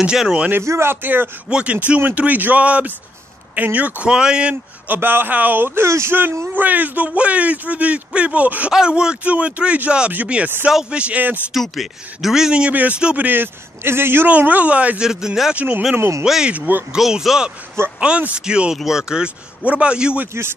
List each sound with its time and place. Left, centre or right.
0.0 s speech: centre
0.5 s speech: right
1.5 s a man's voice: centre
4.8 s a man's voice: right
5.9 s speech: right
6.4 s a man's voice: right
11.5 s a man's voice: centre; by 14.3 s right
14.3 s a man's voice: right
15.0 s speech: centre
15.5 s a man's voice: right
16.0 s speech: right
16.3 s speech: centre
16.5 s a man's voice: right
16.9 s speech: centre